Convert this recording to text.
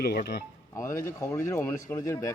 ঘটনা? আমাদের কাছে খবর গেছিল ওমেন্স কলেজের ব্যাক।